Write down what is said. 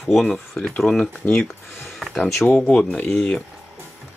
Телефонов, электронных книг, там чего угодно. И